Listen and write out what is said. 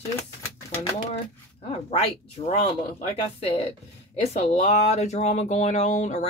Just one more. All right, drama. Like I said, it's a lot of drama going on around.